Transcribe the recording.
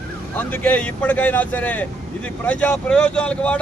అందుకే ఇప్పటికైనా సరే ఇది ప్రజా ప్రయోజనాలకు వాడాలి.